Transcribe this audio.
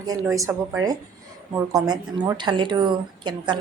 লৈ চাব পাৰে। মোৰ কমেণ্ট, মোৰ থালিটো কেনেকুৱা।